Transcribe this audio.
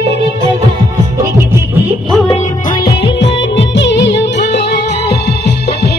फूल फूले मन के।